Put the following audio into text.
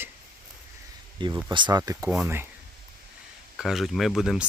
І випасати коней. Кажуть, ми будемо.